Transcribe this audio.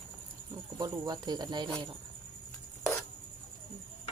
ก็บ่รู้ว่าถืกอันใดแน่หรอก